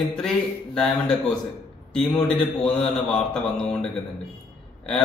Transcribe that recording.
Dmitry Diamantakos team വിട്ടിട്ട് പോകുന്നത് പറഞ്ഞ വാർത്ത വന്നുകൊണ്ടിരിക്കുന്നുണ്ട്.